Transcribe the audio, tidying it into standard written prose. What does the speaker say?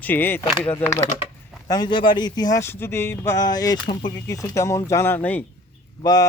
এই তাঁতি রাজার বাড়ি। আমি যে বাড়ির ইতিহাস যদি বা এ সম্পর্কে কিছু তেমন জানা নেই বা।